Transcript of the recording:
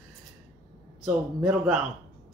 So middle ground.